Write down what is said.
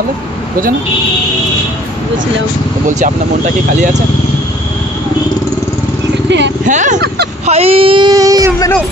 বোঝেন? বুঝলাম। তো বলছি আপনার মনটা কি খালি আছে? হ্যাঁ, হাই মানে।